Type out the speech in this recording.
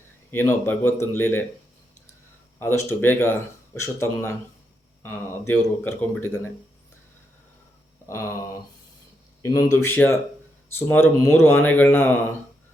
ಏನೋ ಭಗವಂತನ ಲೀಲೆ, ಆದಷ್ಟು ಬೇಗ ಅಶ್ವತ್ಥಾಮನ ದೇವರು ಕರ್ಕೊಂಡ್ಬಿಟ್ಟಿದ್ದಾನೆ. ಇನ್ನೊಂದು ವಿಷಯ, ಸುಮಾರು 3 ಆನೆಗಳನ್ನ.